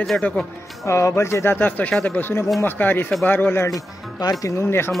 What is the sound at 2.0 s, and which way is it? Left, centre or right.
Speech, left.